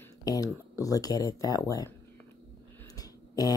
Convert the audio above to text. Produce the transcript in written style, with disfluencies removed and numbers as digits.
and look at it that way. And